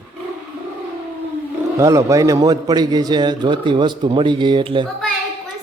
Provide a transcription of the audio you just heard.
હાલો, ભાઈને મોજ પડી ગઈ છે, જોતી વસ્તુ મળી ગઈ એટલે. પપ્પા, એક.